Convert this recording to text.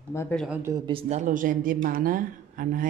ما بيقعدوا بيضلوا جامدين معنا. أنا.